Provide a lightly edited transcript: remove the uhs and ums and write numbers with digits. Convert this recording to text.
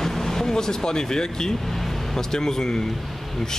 Como vocês podem ver aqui, nós temos um